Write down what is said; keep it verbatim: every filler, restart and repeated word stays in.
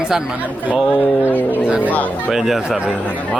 สั้นมาเนี่ย โอ้เป็นจังซั่นเป็นจังซั่น.